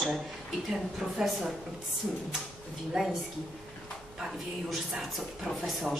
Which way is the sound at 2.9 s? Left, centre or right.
Centre.